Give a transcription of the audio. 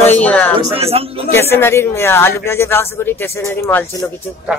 ওই স্টেশনারির আলু পেঁয়াজের ব্যবসা করি, স্টেশনারি মাল ছিল কিছু।